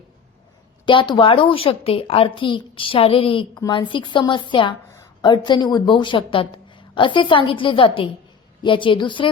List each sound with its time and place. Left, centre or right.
0.9 s speech: left